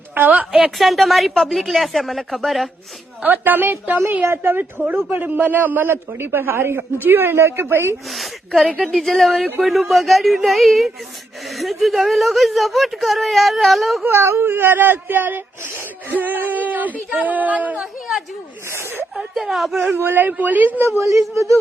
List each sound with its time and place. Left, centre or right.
0.1 s a woman's voice: right
0.8 s speech: centre
3.2 s a man's voice: right
5.1 s a man's voice: right
8.1 s speech: centre
14.1 s a man's voice: right
18.7 s a man's voice: right
19.3 s speech: centre
20.0 s a man's voice: right
21.0 s speech: right